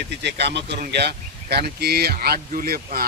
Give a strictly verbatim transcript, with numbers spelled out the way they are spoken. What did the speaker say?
शेतीचे कामं करून घ्या, कारण की आठ जुलै.